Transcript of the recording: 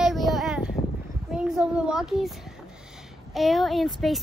We are at Rings of the Rockies Air and Space.